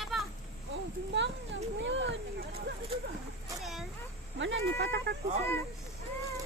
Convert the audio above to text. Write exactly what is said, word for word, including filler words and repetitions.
Oh, tumbangnya pun. Mana ni patah kaki sana.